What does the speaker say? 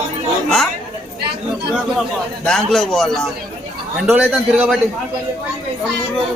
ఆ? బ్యాంకులోకి పోవాలా? ఎన్ని రోజులు అవుతుంది తిరగబట్టి?